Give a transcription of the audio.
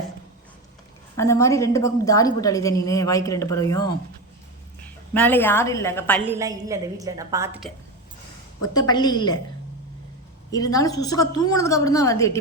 அந்த மாதிரி ரெண்டு பக்கம் தாடி போட்டு அழித நீனு வாய்க்கு ரெண்டு பறவையும். மேலே யாரும் இல்லை, அங்கே பள்ளிலாம் இல்லை அந்த வீட்டில். நான் பார்த்துட்டேன், ஒத்த பள்ளி இல்லை. இருந்தாலும் சுசுகா தூங்கினதுக்கு அப்புறம் தான் வந்து எட்டி.